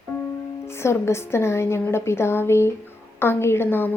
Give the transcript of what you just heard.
സ്വർഗസ്ഥനായ ഞങ്ങളുടെ പിതാവേ, അങ്ങയുടെ നാമം.